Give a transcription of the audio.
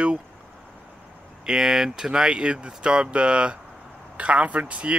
And tonight is the start of the conference year.